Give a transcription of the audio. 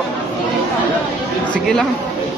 Sige lang.